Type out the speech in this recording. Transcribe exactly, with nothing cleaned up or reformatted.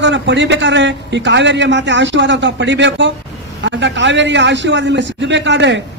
ಪಡಿಬೇಕಾದ್ರೆ ಈ ಕಾವೇರಿಯ ಮಾತೆ ಆಶೀರ್ವಾದ ತಾವು ಪಡಿಬೇಕು. ಅಂತ ಕಾವೇರಿಯ ಆಶೀರ್ವಾದ ನಿಮಗೆ ಸಿಗಬೇಕಾದ್ರೆ.